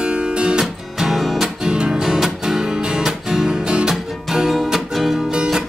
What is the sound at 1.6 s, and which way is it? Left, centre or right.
Music, centre.